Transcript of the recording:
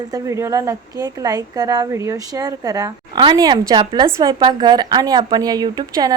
तर व्हिडिओला नक्की एक लाईक करा, व्हिडिओ शेअर करा आणि आमच्या आपलं स्वयंपाकघर आणि आपण या यूट्यूब चॅनल.